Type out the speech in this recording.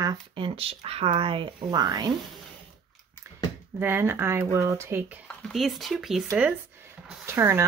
inch high line. Then I will take these two pieces, turn